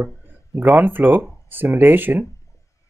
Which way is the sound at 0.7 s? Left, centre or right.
Right.